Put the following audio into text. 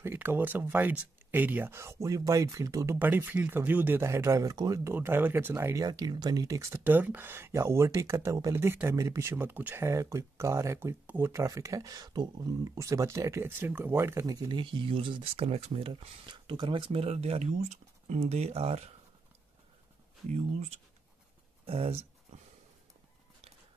It covers a wide area, वो ये wide field, तो बड़े फील्ड का व्यू देता है ड्राइवर को। तो driver gets an idea कि when he takes the turn या ओवरटेक करता है, वो पहले देखता है मेरे पीछे मत कुछ है, कोई कार है, कोई और ट्रैफिक है, तो उससे बचने, एक्सीडेंट को अवॉइड करने के लिए he uses this convex mirror. तो convex mirror they are used as